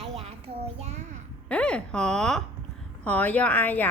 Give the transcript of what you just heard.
ยาโทยา เออหอ หอยออาหยา